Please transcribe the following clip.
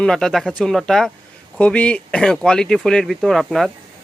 উন্নাটা দেখাচ্ছি, উন্নাটা খুবই কোয়ালিটি ফুলের ভিতর আপনার।